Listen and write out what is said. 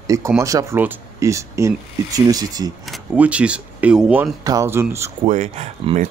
A commercial plot is in Itunu City, which is a 1,000 square meter.